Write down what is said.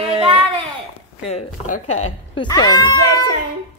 I got it. Good. Okay. Whose turn? Your turn.